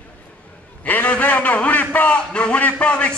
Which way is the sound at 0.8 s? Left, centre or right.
Left.